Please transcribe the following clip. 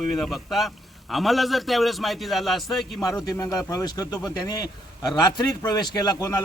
न बघता आम्हाला जर त्यावेळेस माहिती झालं असतं की मारुती मेंगाळ प्रवेश करतो, पण त्यांनी रात्रीत प्रवेश केला, कोणाला.